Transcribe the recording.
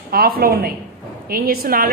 ఆఫ్లో ఉన్నాయి. ఏం చేస్తున్నా?